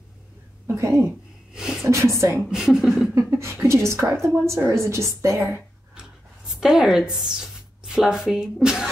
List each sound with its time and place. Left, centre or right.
0.7 s speech: right
1.5 s a sound: centre
1.9 s speech: right
2.5 s speech: centre
3.2 s speech: right
6.5 s speech: centre